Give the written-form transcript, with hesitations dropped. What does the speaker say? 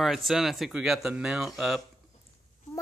Alright, son, I think we got the mount up.